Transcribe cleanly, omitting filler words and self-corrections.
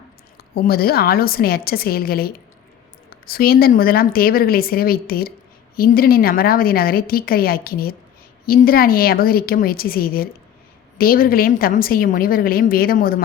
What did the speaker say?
உமது ஆலோசனையற்ற செயல்களே. சுயந்தன் முதலாம் தேவர்களை சிறை வைத்தீர். இந்திரனின் அமராவதி நகரை தீக்கரையாக்கினீர். இந்திராணியை அபகரிக்க முயற்சி செய்தீர். தேவர்களையும் தவம் செய்யும் முனிவர்களையும் வேதமோதும்.